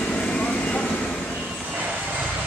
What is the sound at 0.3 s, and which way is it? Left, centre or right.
Vehicle, centre.